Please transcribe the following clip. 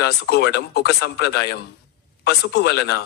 రాసుకోవడం ఒక సంప్రదాయం. పసుపు వలన.